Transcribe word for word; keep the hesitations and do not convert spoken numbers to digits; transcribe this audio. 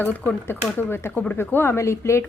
ತೆಗೆದುಕೊಂಡು ತಕೊ ತಗೊಬಿಡ್ಬೇಕು. ಆಮೇಲೆ ಈ ಪ್ಲೇಟ್.